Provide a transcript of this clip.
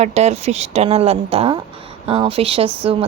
Water fish tunnel ಅಂತ fishes.